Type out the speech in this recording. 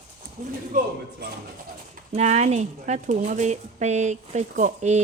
นะนี่ผ้าถุงเอาไปเกาะเอง